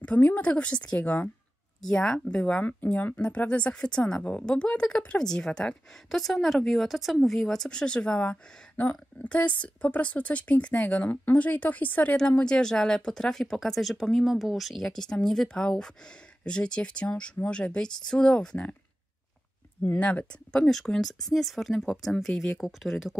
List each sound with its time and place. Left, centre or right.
0.0 s a woman's voice: left
1.8 s speech: centre
19.8 s speech: centre
20.6 s speech: centre
22.6 s speech: centre